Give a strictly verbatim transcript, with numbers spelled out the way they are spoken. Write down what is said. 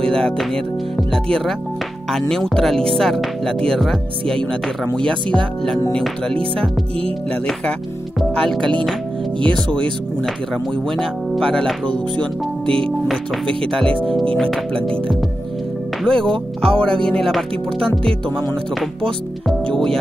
Pueda tener la tierra, a neutralizar la tierra. Si hay una tierra muy ácida, la neutraliza y la deja alcalina, y eso es una tierra muy buena para la producción de nuestros vegetales y nuestras plantitas. Luego, ahora viene la parte importante, tomamos nuestro compost. Yo voy a